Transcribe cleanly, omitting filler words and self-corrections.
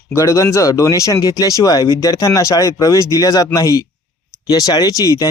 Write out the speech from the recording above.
गडगंज डोनेशन घेतल्याशिवाय विद्यार्थ्यांना शाळेत प्रवेश दिला जात नाही. या शाळेची.